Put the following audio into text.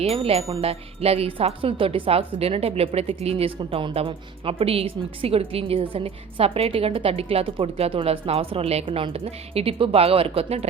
ఏం లేకుండా ఇలాగ ఈ సాక్సులతోటి socks dinner table ఎప్పుడైతే క్లీన్ చేసుకుంటూ ఉంటామో అప్పుడు ఈ మిక్సీ కూడా క్లీన్ చేసేసండి. సపరేట్గా అంటే తడి క్లాత్ పొడి క్లాత్ ఉండాల్సిన అవసరం లేకుండా ఉంటుంది. ఈ టిప్పు బాగా వర్క్ అవుతుంది.